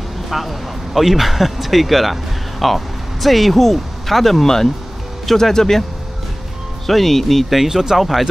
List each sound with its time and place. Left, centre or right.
0.3 s speech: centre
6.9 s speech: centre
7.5 s speech: centre